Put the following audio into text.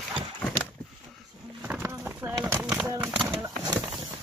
不行，让它栽了，我栽了开了。